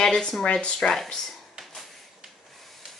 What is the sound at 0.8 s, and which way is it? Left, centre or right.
Speech, centre.